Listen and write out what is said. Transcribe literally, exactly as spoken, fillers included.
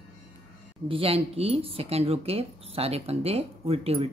Design की second row के सारे फंदे उल्टे उल्टे।